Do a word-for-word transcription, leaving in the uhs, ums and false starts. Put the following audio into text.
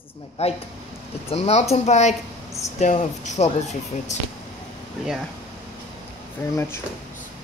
This is my bike. It's a mountain bike. Still have troubles with it. Yeah. Very much.